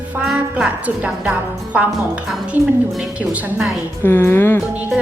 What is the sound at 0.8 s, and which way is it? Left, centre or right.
A woman's voice, centre.